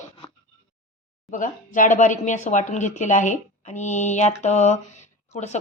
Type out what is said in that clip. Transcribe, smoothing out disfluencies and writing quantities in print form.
बघा, जाड बारीक मी असं वाटून घेतलेलं आहे आणि यात थोडंसं.